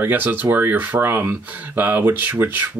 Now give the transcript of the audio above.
I guess it's where you're from, which